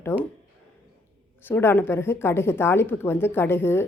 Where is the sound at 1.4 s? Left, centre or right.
Centre.